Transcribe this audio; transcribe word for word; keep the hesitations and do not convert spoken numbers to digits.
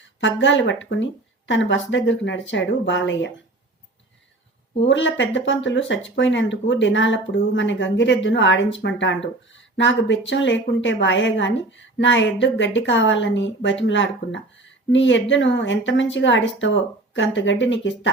పగ్గాలు పట్టుకుని తన బస దగ్గరకు నడిచాడు బాలయ్య. ఊర్ల పెద్ద పంతులు చచ్చిపోయినందుకు దినాలప్పుడు మన గంగిరెద్దును ఆడించమంటాండ్రు. నాకు బిచ్చం లేకుంటే బాయే గాని నా ఎద్దుకు గడ్డి కావాలని బతిమలాడుకున్నా. నీ ఎద్దును ఎంత మంచిగా ఆడిస్తావో గంత గడ్డి నీకిస్తా.